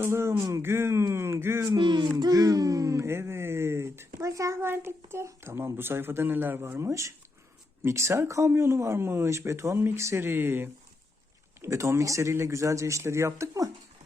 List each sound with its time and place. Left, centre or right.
0.0 s speech: right
1.7 s a child's voice: right
3.1 s a sound: right
4.6 s speech: right
11.6 s speech: right